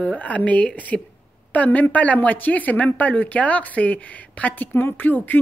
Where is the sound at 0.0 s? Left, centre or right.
Left.